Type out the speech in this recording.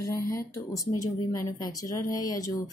रहे हैं तो उसमें जो भी मैन्युफैक्चरर है या जो।